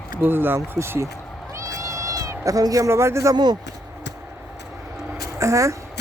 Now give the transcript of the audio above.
বুঝলাম, খুশি। এখন কি আমরা বাড়িতে যাবো? হ্যাঁ।